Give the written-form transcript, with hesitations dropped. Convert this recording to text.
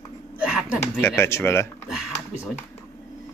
Hát nem Pepecs vele. Hát bizony.